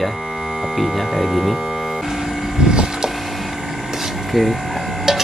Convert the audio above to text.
Ya, apinya kayak gini. Oke.